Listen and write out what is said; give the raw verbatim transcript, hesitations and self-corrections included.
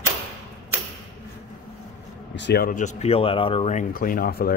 You see how it'll just peel that outer ring clean off of there.